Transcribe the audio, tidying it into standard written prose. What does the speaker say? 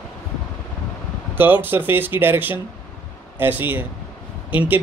Curved surface की direction ऐसी है, इनके।